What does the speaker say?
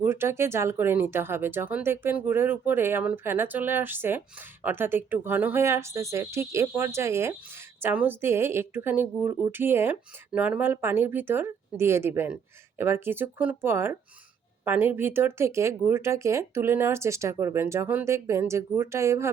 গুড়টাকে জাল করে নিতে হবে। যখন দেখবেন গুড়ের উপরে এমন ফেনা চলে আসছে, অর্থাৎ একটু ঘন হয়ে আসতেছে, ঠিক এ পর্যায়ে চামচ দিয়ে একটুখানি গুড় উঠিয়ে নর্মাল পানির ভিতর দিয়ে দিবেন। এবার কিছুক্ষণ পর পানির ভিতর থেকে গুড়টাকে তুলে নেওয়ার চেষ্টা করবেন। যখন দেখবেন যে গুড়টা এভাবে